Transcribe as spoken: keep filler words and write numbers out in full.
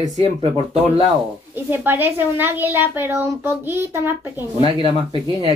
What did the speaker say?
Siempre por todos lados. Y se parece a un águila, pero un poquito más pequeña. Un águila más pequeña.